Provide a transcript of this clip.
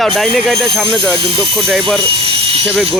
ডাইনে গাড়িটা সামনে যাও, একজন দক্ষ ড্রাইভার হিসেবে।